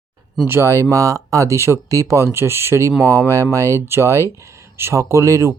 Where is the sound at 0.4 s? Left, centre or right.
Right.